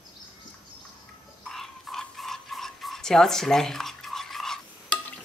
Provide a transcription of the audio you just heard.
搅起来。